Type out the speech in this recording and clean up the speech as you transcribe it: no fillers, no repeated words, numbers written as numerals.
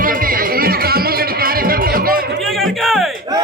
వివిధ గ్రామాల నుండి కార్యకర్తలకు. దివ్య గారికి.